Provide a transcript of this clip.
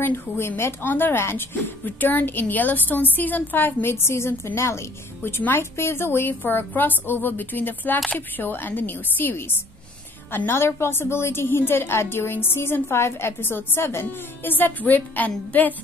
Who he met on the ranch, returned in Yellowstone Season 5 mid-season finale, which might pave the way for a crossover between the flagship show and the new series. Another possibility hinted at during Season 5 Episode 7 is that Rip and Beth